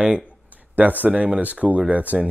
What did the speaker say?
That's the name of this cooler that's in